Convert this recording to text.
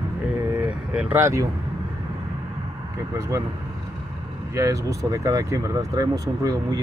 El radio, que pues bueno, ya es gusto de cada quien, ¿verdad? Traemos un ruido muy